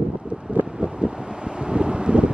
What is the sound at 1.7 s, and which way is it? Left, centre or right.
Wind noise, right.